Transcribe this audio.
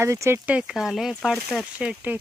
అది చెట్టు ఎక్కాలి, పడతారు చెట్టు.